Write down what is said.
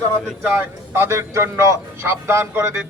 জানাতে চায় তাদের জন্য সাবধান করে দিচ্ছে।